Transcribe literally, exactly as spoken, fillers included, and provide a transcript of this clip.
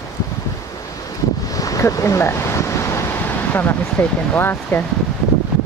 Cook Inlet, if I'm not mistaken, Alaska.